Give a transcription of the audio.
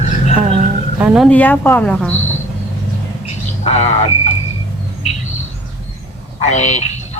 นนทิยาพร้อมแล้วค่ะ ไอ